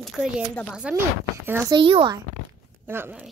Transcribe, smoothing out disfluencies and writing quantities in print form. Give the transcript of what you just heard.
Including the boss of me. And also you are. But not mommy.